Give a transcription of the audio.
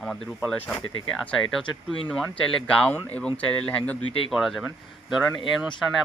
আমাদের রূপালয় শপটি থেকে। আচ্ছা, এটা হচ্ছে 2 in 1, চাইলে গাউন এবং চাইলে লেহেঙ্গা দুইটাই করা যাবেন। ধরেন এই অনুষ্ঠানে।